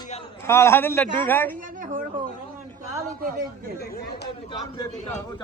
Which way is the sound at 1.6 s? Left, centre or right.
Right.